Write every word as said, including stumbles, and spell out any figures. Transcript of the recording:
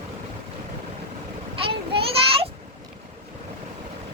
And guys.